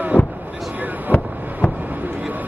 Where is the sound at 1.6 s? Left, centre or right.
Left.